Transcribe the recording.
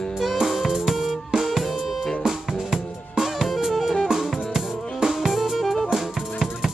(no speech)